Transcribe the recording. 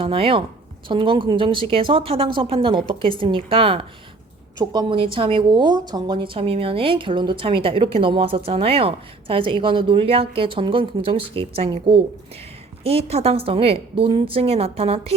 잖아요. 전건 긍정식에서 타당성 판단 어떻게 했습니까? 조건문이 참이고 전건이 참이면은 결론도 참이다. 이렇게 넘어왔었잖아요. 자, 그래서 이거는 논리학계 전건 긍정식의 입장이고 이 타당성을 논증에 나타난